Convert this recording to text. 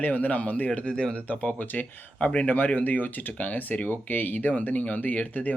வந்து நம்ம வந்து எடுத்ததே வந்து தப்பாக போச்சு அப்படின்ற மாதிரி வந்து யோசிச்சுட்டு இருக்காங்க. சரி ஓகே, இதை வந்து நீங்கள் வந்து எடுத்ததே.